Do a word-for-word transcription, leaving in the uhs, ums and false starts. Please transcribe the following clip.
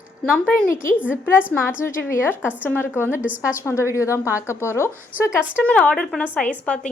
நம்ம இன்னைக்கு zipless maternity wear கஸ்டமருக்கு வந்து டிஸ்பேச் பண்ணுற வீடியோ தான் பார்க்க போகிறோம். So customer order பண்ண சைஸ் பார்த்தீங்க.